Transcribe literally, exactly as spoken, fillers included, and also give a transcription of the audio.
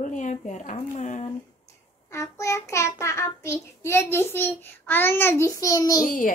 Biar aman. Aku ya kereta api. Dia di sini, orangnya di sini. Iya.